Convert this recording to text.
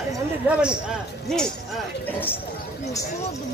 நந்தி தேவனே, நீ.